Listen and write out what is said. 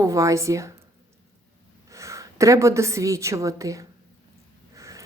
Увазі. Треба досвідчувати.